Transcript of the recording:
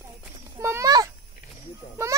मम्मा। मम्मा।